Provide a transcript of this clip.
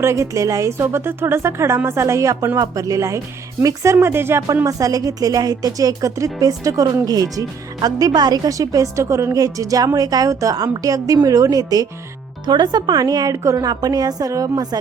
घेतलेला आहे, सोबतच थोडासा खडा मसालाही आपण वापरलेला आहे. मिक्सरमध्ये जे आपण मसाले घेतलेले आहेत त्याची एकत्रित पेस्ट करून घ्यायची, अगदी बारीक अशी पेस्ट करून घ्यायची, ज्यामुळे काय होतं आमटी अगदी मिळून येते. थोडंसं पाणी ॲड करून आपण या सर्व मसाले.